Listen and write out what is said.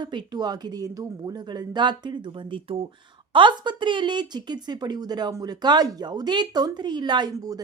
ಪೆಟ್ಟು ಆಗಿದೆ ಎಂದು ಮೂಲಗಳಿಂದ ತಿಳಿದು ಬಂದಿತ್ತು. ಆಸ್ಪತ್ರೆಯಲ್ಲಿ ಚಿಕಿತ್ಸೆ ಪಡೆಯುವುದರ ಮೂಲಕ ಯಾವುದೇ ತೊಂದರೆ ಇಲ್ಲ ಎಂಬುದನ್ನು.